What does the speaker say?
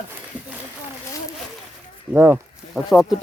দাও 170।